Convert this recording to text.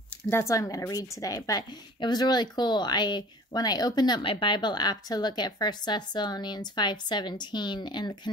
That's what I'm going to read today. But it was really cool. When I opened up my Bible app to look at 1 Thessalonians 5:17 and the